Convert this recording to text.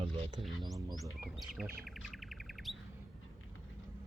Zaten inanılmaz arkadaşlar.